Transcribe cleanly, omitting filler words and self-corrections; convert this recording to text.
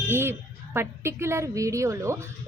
ఈ పర్టిక్యులర్ వీడియోలో.